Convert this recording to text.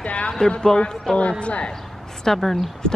They're both old. Stubborn.